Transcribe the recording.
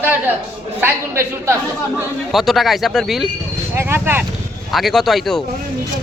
4 গুণ বেশি উঠতে। কত টাকা আইছে আপনার বিল? 1000। আগে কত আইতো?